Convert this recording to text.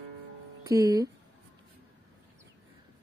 के।